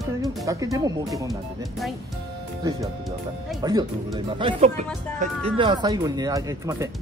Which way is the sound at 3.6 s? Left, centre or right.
Centre.